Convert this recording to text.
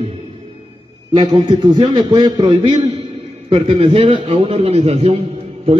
La Constitución le puede prohibir pertenecer a una organización política.